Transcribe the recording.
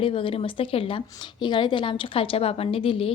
वगैरे मस्त खेळला. ही गाडी त्याला आमच्या खालच्या बाबांनी दिली.